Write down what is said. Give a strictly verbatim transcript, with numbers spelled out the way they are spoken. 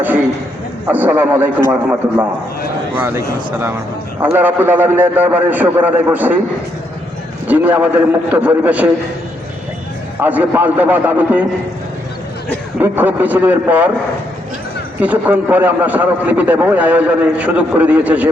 আসসালামু আলাইকুম রহমতুল্লাহ। ওয়ালাইকুম আসসালাম। আল্লাহ রাব্বুল আলমিনের দরবারে শুকর আদায় করছি, যিনি আমাদের মুক্ত পরিবেশে আজকে পাঁচ দফা দাবিতে বিক্ষোভ মিছিলের পর কিছুক্ষণ পরে আমরা স্মারকলিপি দেব, এই আয়োজনে সুযোগ করে দিয়েছে। সে।